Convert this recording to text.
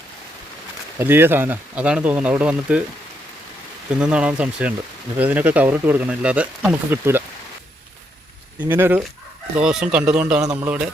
വലിയ സാധനം അതാണ് തോന്നുന്നത്. അവിടെ വന്നിട്ട് തിന്നുന്നതാണെന്ന് സംശയമുണ്ട്. ഇപ്പോൾ ഇതിനൊക്കെ കവറിട്ട് കൊടുക്കണം, ഇല്ലാതെ നമുക്ക് കിട്ടൂല. ഇങ്ങനെയൊരു ദോഷം കണ്ടതുകൊണ്ടാണ് നമ്മളിവിടെ.